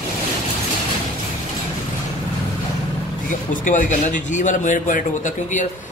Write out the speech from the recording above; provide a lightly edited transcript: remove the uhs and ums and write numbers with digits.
ठीक है। उसके बाद क्या करना, जो ये वाला मेन पॉइंट होता है, क्योंकि यार।